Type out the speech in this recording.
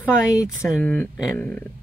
Fights and